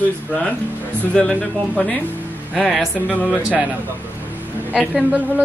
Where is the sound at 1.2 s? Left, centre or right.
Centre.